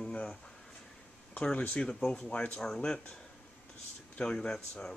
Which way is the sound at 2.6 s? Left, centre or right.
Centre.